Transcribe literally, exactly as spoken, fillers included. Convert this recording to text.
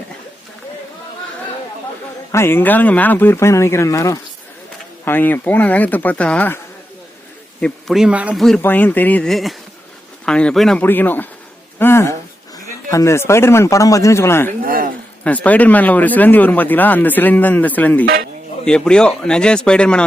ஆனா எங்க ஆளுங்க மேல போயிருப்பாங்கன்னு நினைக்கிறேன். நேரம் அவங்க போன வேகத்தை பார்த்தா எப்படியும் மேல போயிருப்பாங்கன்னு தெரியுது. அவங்க போய் நான் பிடிக்கணும். ஆ, அந்த ஸ்பைடர்மேன் படம் பார்த்தீங்கன்னு வச்சுக்கோங்களேன், அந்த ஸ்பைடர்மேன்ல ஒரு சிலந்தி வரும் பாத்தீங்களா? அந்த சிலந்தி தான் இந்த சிலந்தி. எப்படியோ நிஜ ஸ்பைடர்மேன்.